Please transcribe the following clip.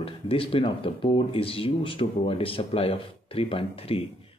This pin of the board is used to provide a supply of 3.3.